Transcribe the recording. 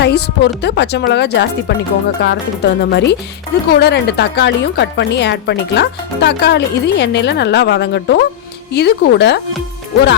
Size பொறுத்து பச்சை மிளகா ஜாஸ்தி பண்ணிக்கோங்க காரத்துக்கு தகுந்த மாதிரி. இது கூட 2 தக்காளியும் கட் பண்ணி ஆட் பண்ணிக்கலாம். தக்காளி இது எண்ணெயில் நல்லா வதங்கட்டும். இது கூட ஒரு